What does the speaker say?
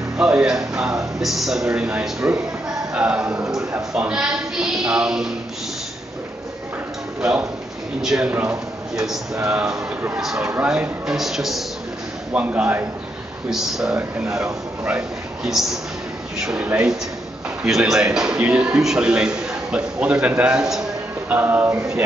Oh yeah, this is a very nice group. You will have fun. Well, in general, yes, the group is all right. There's just one guy who's Genaro, right? He's usually late. Usually late. Usually late. But other than that, yeah.